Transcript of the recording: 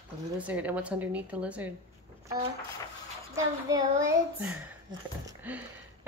The lizard. And what's underneath the lizard? The village.